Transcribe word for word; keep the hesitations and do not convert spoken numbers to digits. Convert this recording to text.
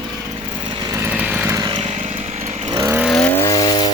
(no speech)